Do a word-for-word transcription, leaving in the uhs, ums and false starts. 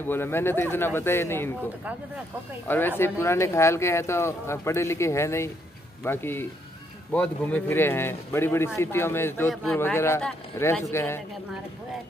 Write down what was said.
बोला, मैंने तो इतना बताया नहीं इनको। और वैसे पुराने ख्याल के हैं तो पढ़े लिखे हैं नहीं, बाकी बहुत घूमे फिरे हैं, बड़ी बड़ी सिटियों में जोधपुर वगैरह रह चुके हैं।